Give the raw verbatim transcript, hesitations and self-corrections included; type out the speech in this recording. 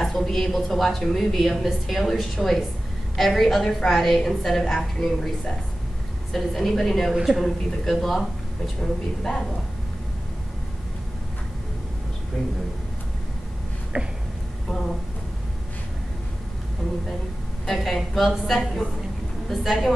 Will be able to watch a movie of Miss Taylor's choice every other Friday instead of afternoon recess. So does anybody know which one would be the good law, which one would be the bad law? Supreme. Well, anybody? Okay, well, the second, the second.